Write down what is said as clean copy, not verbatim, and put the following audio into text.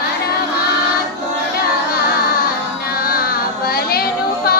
పరమాత్ముడవా నా వలెను.